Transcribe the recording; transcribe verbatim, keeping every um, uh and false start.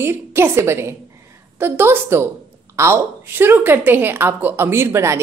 कैसे बने। तो दोस्तों आओ शुरू करते हैं आपको अमीर बनाने।